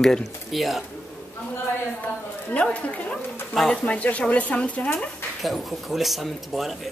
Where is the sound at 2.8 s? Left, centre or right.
Centre.